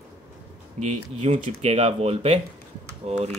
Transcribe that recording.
ये यूं चिपकेगा वॉल पे। और।